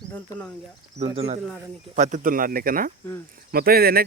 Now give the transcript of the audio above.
దున్నుతున్నాం ఇంకా. దున్నుతున్నారు. దున్నడానికి. పత్తి తున్నారు నీకనా? మొత్తం ఇది ఎన్ని?